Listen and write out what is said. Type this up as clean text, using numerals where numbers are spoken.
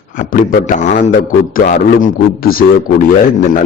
அப்படிப்பட்ட ஆனந்த கூத்து, அருளும் கூத்து செய்யக்கூடிய இந்த